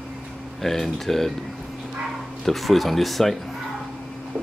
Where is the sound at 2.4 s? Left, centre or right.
Centre.